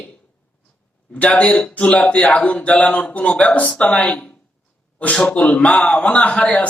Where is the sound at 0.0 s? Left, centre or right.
Centre.